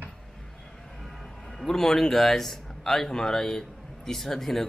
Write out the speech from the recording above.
Good morning guys, आज हमारा ये तीसरा दिन है।